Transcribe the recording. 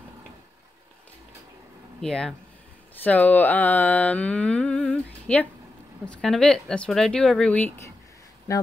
Yeah. So, yeah, that's kind of it. That's what I do every week. Now.